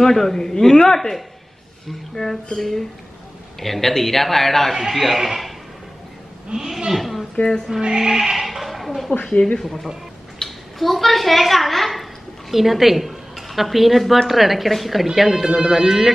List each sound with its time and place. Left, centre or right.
0.0 s a man's voice: centre
4.7 s a man's voice: centre
6.5 s speech: centre
6.9 s a man's voice: centre
8.0 s speech: centre
8.5 s a sound: centre
9.2 s speech: left
9.6 s a man's voice: centre